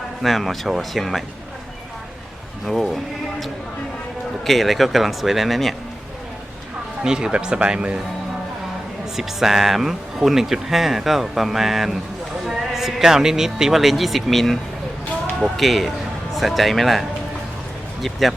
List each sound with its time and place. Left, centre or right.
0.2 s speech: centre
2.6 s speech: centre
4.4 s speech: centre
7.0 s speech: centre
9.1 s a man's voice: centre